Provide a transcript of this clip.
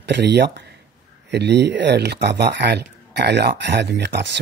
برية للقضاء على هذه النقاط.